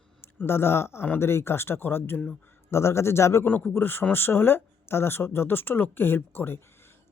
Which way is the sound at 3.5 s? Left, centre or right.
Left.